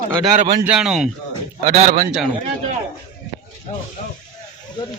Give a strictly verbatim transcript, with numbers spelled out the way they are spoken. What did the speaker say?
અઢાર પંચાણું, અઢાર પંચાણું.